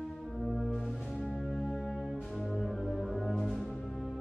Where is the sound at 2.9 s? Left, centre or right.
Centre.